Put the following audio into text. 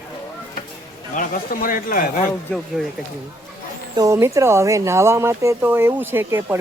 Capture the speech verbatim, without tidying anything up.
મારા કસ્ટમર એટલા હે ભાઈ. હા, જો જો એક જ મિનિટ. તો મિત્રો, હવે નાહવા માટે તો એવું છે કે.